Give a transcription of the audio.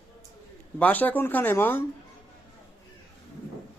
বাসা কোনখানে মা?